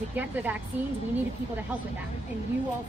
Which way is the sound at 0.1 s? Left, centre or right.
Centre.